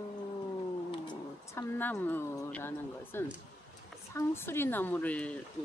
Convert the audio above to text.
참나무라는 것은 상수리나무를